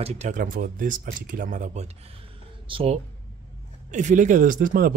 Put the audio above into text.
Diagram for this particular motherboard. So if you look at this, this motherboard